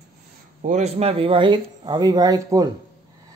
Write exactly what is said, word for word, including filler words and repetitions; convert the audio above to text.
पुरुष में विवाहित, अविवाहित कुल।